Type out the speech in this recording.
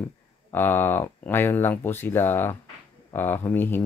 Ngayon lang po sila humihingi.